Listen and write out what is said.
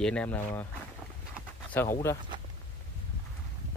Chị anh em nào sở hữu đó.